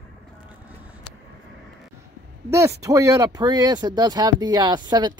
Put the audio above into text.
This Toyota Prius, it does have the